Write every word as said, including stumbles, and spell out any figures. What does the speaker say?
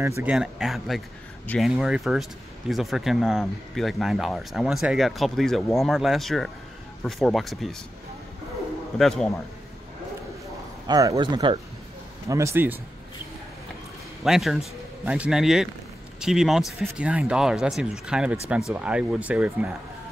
Again at like January first, these will freaking um, be like nine dollars. I wanna say I got a couple of these at Walmart last year for four bucks a piece. But that's Walmart. All right, where's my cart? I missed these. Lanterns, nineteen ninety-eight. T V mounts, fifty-nine dollars. That seems kind of expensive. I would stay away from that.